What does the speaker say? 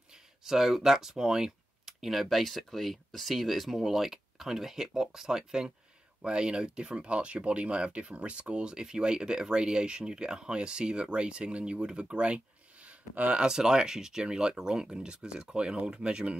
So that's why, you know, basically the sievert is more like kind of a hitbox type thing, where, you know, different parts of your body might have different risk scores. If you ate a bit of radiation, you'd get a higher sievert rating than you would of a grey. As I said, I actually just generally like the Roentgen just because it's quite an old measurement.